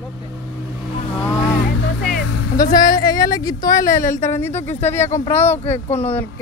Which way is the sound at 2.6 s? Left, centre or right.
Centre.